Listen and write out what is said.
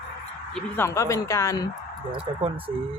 EP 2ก็เป็นการ เดี๋ยวจะพ่นสี